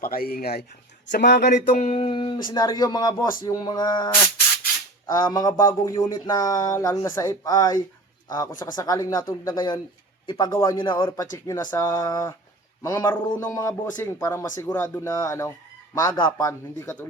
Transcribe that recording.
Napakaingay. Sa mga ganitong senaryo, mga boss, yung mga bagong unit na lalo na sa FI, kung sakasakaling natunog na ngayon, ipagawa nyo na or pa-check nyo na sa mga marurunong, mga bossing, para masigurado na ano, maagapan, hindi katulad.